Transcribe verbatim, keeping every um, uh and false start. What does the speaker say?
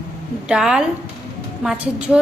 ডাল, মাছের ঝোল।